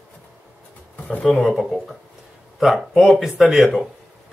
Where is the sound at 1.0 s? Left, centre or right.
Left.